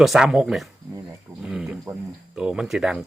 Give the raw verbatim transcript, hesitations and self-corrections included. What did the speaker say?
ตัวสามหกเนี่ย นี่แหละตัวมันจะเป็นคน ตัวมันจะดัง